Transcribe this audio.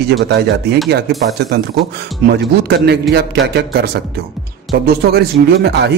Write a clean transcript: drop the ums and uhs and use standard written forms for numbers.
चीज़ें बताई जाती हैं कि आखिर पाचन तंत्र को मजबूत करने के लिए आप क्या क्या कर सकते हो। तो अब दोस्तों अगर इस वीडियो में आ ही